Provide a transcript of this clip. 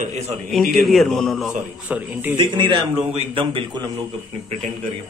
Sorry, interior monologue, sorry, interior. दिख नहीं रहा है हम लोगों को एकदम, बिल्कुल हम लोग अपनी प्रिटेंड करके।